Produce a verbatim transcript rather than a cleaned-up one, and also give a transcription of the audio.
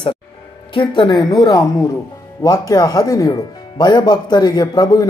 ಕೀರ್ತನೆ ನೂರ ಮೂರು ವಾಕ್ಯ ಹದಿನೇಳು, ಭಯಭಕ್ತರಿಗೆ ಪ್ರಭುವಿನ.